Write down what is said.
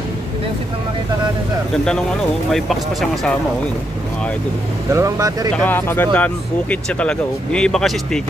Ito yung seat ng makita natin, sir. Ganda nung ano, oh, may box pa siyang kasama, oh, yun, oh, mga idol. Dalawang battery, Tsaka 36 kagandahan, ukit siya talaga, oh. Yung iba kasi sticker.